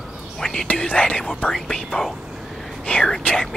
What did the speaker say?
When you do that, it will bring people here and check me.